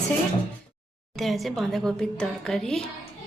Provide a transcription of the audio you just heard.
আছে বাঁধাকপির তরকারি।